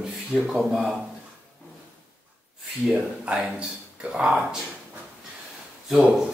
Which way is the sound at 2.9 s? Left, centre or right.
Centre.